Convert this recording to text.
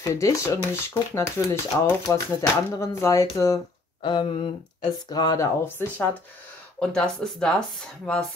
Für dich. Und ich gucke natürlich auch, was mit der anderen Seite es gerade auf sich hat. Und das ist das, was